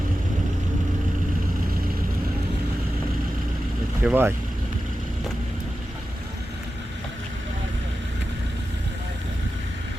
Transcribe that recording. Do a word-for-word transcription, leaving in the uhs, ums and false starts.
Відкривай.